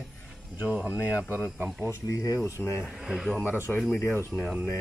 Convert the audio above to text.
जो हमने यहाँ पर कंपोस्ट ली है उसमें जो हमारा सॉइल मीडिया है उसमें हमने।